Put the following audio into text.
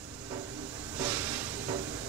(no speech)